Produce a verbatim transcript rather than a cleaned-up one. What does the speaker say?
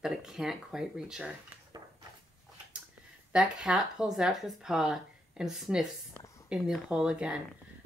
but it can't quite reach her. That cat pulls out his paw and sniffs in the hole again.